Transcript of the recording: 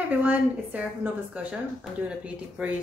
Hi everyone, it's Sarah from Nova Scotia. I'm doing a painting for you.